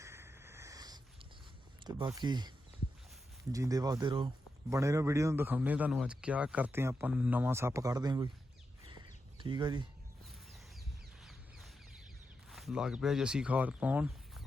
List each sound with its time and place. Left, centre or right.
0.0 s a sound: centre
1.8 s a man's voice: centre
3.5 s a man's voice: centre
9.4 s a man's voice: centre
11.2 s a sound: centre
12.5 s speech: centre